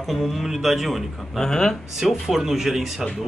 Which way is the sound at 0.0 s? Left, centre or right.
Centre.